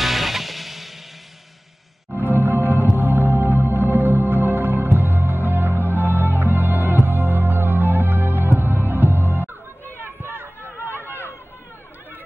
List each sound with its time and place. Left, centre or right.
0.0 s music: centre
2.1 s music: right
10.2 s a sound: right